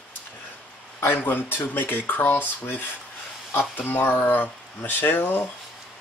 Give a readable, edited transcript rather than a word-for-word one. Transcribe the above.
I'm going to make a cross with Optimara Michelle.